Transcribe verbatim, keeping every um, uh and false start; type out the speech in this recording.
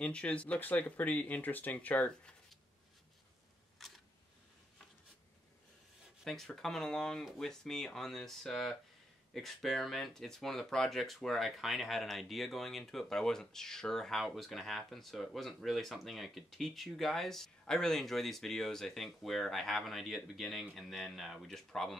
inches. Looks like a pretty interesting chart. Thanks for coming along with me on this uh, experiment. It's one of the projects where I kind of had an idea going into it, but I wasn't sure how it was gonna happen, so it wasn't really something I could teach you guys. I really enjoy these videos, I think, where I have an idea at the beginning and then uh, we just problem